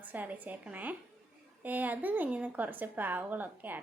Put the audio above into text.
അറിയിച്ചേക്കണേ. അത് കഴിഞ്ഞ് കുറച്ച് പ്രാവുകളൊക്കെ.